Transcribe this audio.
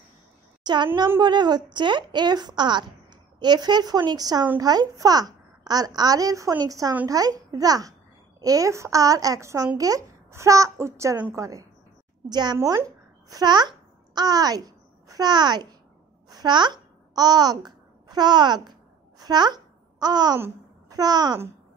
4 নম্বরে হচ্ছে FR। F এর ফোনিক সাউন্ড হয় ফা, আর আর এর ফোনিক সাউন্ড হয় রা। FR একসঙ্গে ফ্রা উচ্চারণ করে, যেমন ফ্রা I, fry, ফ্রা অগ, ফ্রগ, ফ্রা অম, ফ্রম।